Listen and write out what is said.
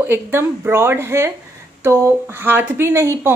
एकदम ब्रॉड है तो हाथ भी नहीं।